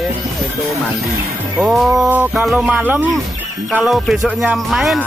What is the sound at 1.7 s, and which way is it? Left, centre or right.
Music, centre.